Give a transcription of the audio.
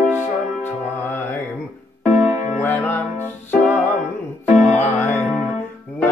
Sometime when I'm sometime.